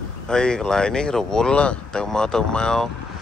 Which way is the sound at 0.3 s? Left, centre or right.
Centre.